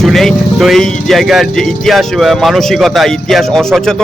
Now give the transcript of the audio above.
নেই। তো এই জায়গার যে ইতিহাস মানসিকতা, ইতিহাস অসচেতন।